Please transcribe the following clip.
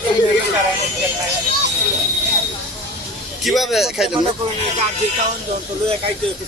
কিভাবে খাইলেন? মনে করুন, যার যে খাওয়ান যন্ত্র লইয়া খাইতে হইতো।